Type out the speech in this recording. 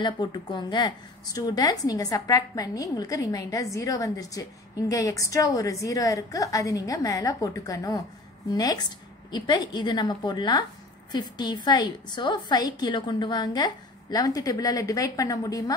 போட்டுக்கோங்க. ஸ்டூடெண்ட்ஸ், நீங்கள் சப்ராக்ட் பண்ணி உங்களுக்கு ரிமைண்டர் 0 வந்துருச்சு. இங்கே எக்ஸ்ட்ரா ஒரு 0 இருக்குது, அது நீங்கள் மேலே போட்டுக்கணும். நெக்ஸ்ட் இப்போ இது நம்ம போடலாம் 55. ஸோ 5 கீழே கொண்டு வாங்க. 11th டேபிளால் டிவைட் பண்ண முடியுமா?